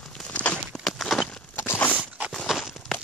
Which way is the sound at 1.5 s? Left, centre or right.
Left.